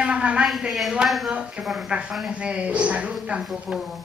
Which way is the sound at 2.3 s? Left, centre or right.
Centre.